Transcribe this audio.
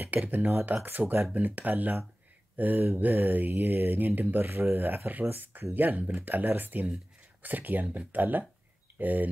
እቅድ ብናወጣ፣ ሰው ጋር ብንጣላ፣ የኔን ድንበር አፈረስክ እያልን ብንጣላ፣ ርስቴን ወሰድክ እያልን ብንጣላ።